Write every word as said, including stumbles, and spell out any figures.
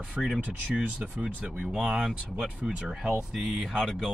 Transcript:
Freedom to choose the foods that we want, what foods are healthy, how to go.